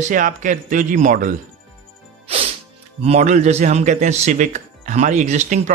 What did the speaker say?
जैसे आप कहते हो जी मॉडल, जैसे हम कहते हैं सिविक, हमारी एग्जिस्टिंग।